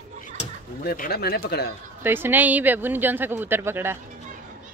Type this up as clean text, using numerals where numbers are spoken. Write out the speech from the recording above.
उन्होंने पकड़ा, मैंने पकड़ा। तो इसने ही बेबू ने जौन सा कबूतर पकड़ा।